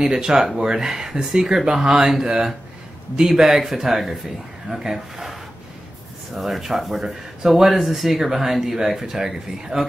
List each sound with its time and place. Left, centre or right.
0.0 s speech: centre